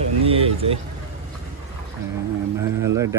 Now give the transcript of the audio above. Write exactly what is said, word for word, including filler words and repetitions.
नि यही चाहिँ।